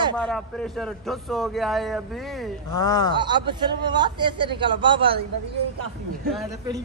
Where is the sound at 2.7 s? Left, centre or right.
Centre.